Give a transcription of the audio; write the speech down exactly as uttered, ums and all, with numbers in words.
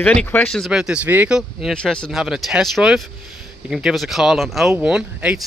If you have any questions about this vehicle and you're interested in having a test drive, you can give us a call on oh one eight.